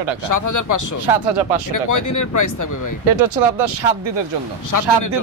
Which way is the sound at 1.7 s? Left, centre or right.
Left.